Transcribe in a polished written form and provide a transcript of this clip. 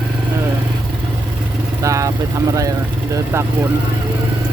เออ ตาไปทำอะไรอะเดินตากฝน